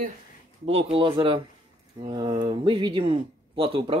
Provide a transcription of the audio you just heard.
Блока лазера мы видим плату управления.